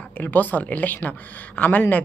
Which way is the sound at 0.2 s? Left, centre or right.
Left.